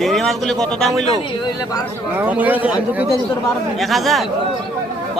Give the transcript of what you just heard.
এই মাছগুলি কত দাম হইলো? 1000।